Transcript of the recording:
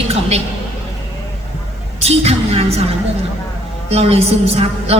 ของเด็ก ที่ทำงานสารวงอะ เราเลยซึมซับเรา